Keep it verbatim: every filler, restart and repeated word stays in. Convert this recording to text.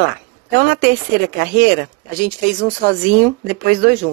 Lá. Então, na terceira carreira, a gente fez um sozinho, depois dois juntos.